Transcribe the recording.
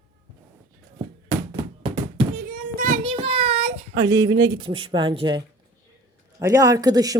Elimde Ali var. Ali evine gitmiş bence. Ali arkadaşım.